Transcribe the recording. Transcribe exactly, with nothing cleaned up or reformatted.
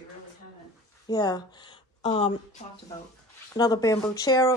We really haven't Yeah. Um, talked about. Another bamboo chair.